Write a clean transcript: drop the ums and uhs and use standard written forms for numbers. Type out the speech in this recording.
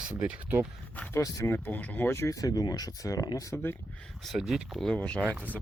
Садить. Хто з цим не погоджується і думає, що це рано садить, садіть, коли вважаєте за